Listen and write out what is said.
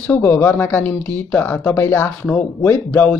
यसो गर्नका निम्ति तपाईँले आफ्नो वेब ब्राउजर।